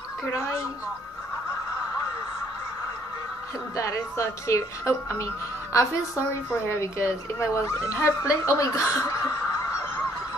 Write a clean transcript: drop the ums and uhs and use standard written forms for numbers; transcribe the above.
Crying. That is so cute. Oh, I mean, I feel sorry for her because if I was in her place, oh my god.